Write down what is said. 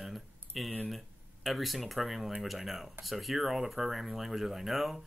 In every single programming language I know. So here are all the programming languages I know.